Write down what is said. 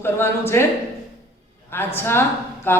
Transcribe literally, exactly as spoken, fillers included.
કરવાનું છે? આછા.